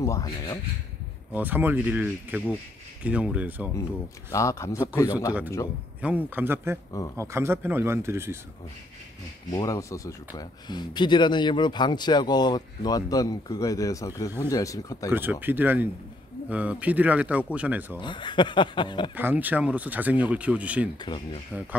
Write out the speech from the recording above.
뭐 안 해요? 3월 1일 개국 기념으로 해서 또 아, 감사패 이런 거 안 줘? 콘서트 같은 거. 형 감사패? 어. 감사패는 얼마나 드릴 수 있어? 뭐라고 써서 줄 거야? PD라는 이름으로 방치하고 놓았던 그거에 대해서 그래서 혼자 열심히 컸다. 이런 그렇죠. 거. PD를 하겠다고 꼬셔내서 방치함으로써 자생력을 키워주신 그럼요.